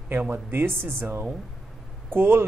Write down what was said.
É uma decisão colegiada.